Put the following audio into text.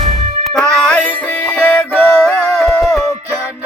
তাই নিয়ে গো কেন?